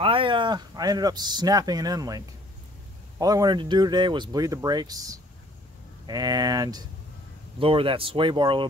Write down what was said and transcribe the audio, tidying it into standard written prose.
I ended up snapping an endlink. All I wanted to do today was bleed the brakes and lower that sway bar a little